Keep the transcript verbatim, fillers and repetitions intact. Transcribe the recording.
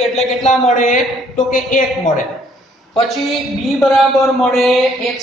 એટલે કેટલા મળે? તો કે એક મળે. પછી બી બરાબર મળે.